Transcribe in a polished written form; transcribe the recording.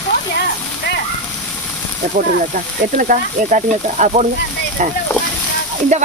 போட்டுருங்க அக்கா. எத்தனைக்கா? காட்டுங்க அக்கா. போடுங்க. இந்த.